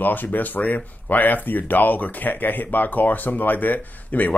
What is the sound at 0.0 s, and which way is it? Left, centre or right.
Speech, left.